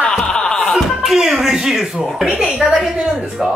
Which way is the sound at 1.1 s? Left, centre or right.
Centre.